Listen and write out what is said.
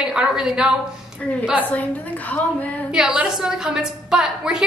I don't really know. We're gonna get slammed in the comments. Yeah, let us know in the comments. But we're here.